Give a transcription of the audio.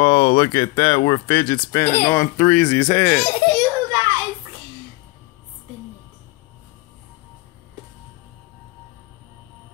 Oh, look at that. We're fidget spinning on Threezy's head. You guys can spin it.